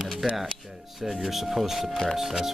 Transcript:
The back that it said you're supposed to press. That's